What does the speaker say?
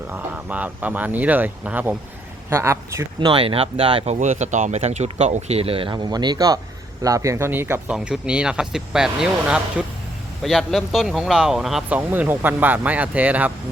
มาประมาณนี้เลยนะครับผมถ้าอัพชุดหน่อยนะครับได้ power storm ไปทั้งชุดก็โอเคเลยนะครับผมวันนี้ก็ลาเพียงเท่านี้กับ 2 ชุดนี้นะครับ 18 นิ้วนะครับ ชุดประหยัดเริ่มต้นของเรานะครับ 26,000 บาทไม้อัดแท้นะครับ